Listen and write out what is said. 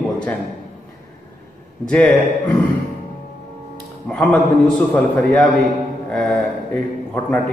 বলছেন যে মুহাম্মদ বিন ইউসুফ আল ফারিয়াবি এই ঘটনাটি